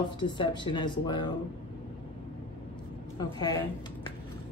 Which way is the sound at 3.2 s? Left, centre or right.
Centre.